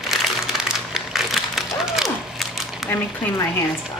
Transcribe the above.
Oh, let me clean my hands.